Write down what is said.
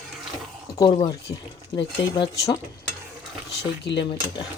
করবো আর কি। দেখতেই পাচ্ছ সেই গিলে মেটেটা।